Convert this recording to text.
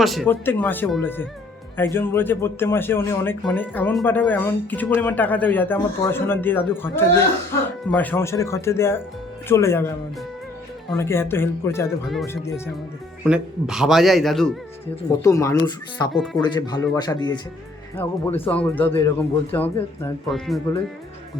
মাসে? প্রত্যেক মাসে বলেছে। একজন বলেছে প্রত্যেক মাসে উনি অনেক মানে এমন পাঠাবে, এমন কিছু পরিমাণ টাকা দেবে যাতে আমার পড়াশোনা দিয়ে, দাদু খরচা দিয়ে বা সংসারে খরচা দিয়ে চলে যাবে আমাদের। অনেকে এত হেল্প করেছে, এত ভালোবাসা দিয়েছে আমাদের। মানে ভাবা যায় দাদু, কত মানুষ সাপোর্ট করেছে, ভালোবাসা দিয়েছে। হ্যাঁ, ওকে বলেছে, আমাকে দাদু এরকম বলছে আমাকে, আমি পড়াশোনা করলে।